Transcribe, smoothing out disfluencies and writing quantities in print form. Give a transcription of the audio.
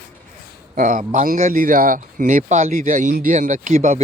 বাঙালিরা, নেপালিরা, ইন্ডিয়ানরা কীভাবে।